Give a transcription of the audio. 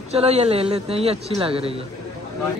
चलो ये ले लेते हैं, ये अच्छी लग रही है।